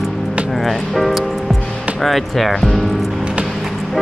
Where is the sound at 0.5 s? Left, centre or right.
Centre.